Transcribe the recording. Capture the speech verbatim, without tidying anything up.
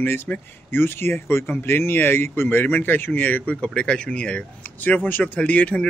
हमने इसमें यूज़ किया है, कोई कंप्लेन नहीं आएगी, कोई मेजरमेंट का इशू नहीं आएगा, कोई कपड़े का इशू नहीं आएगा। सिर्फ और सिर्फ thirty eight hundred.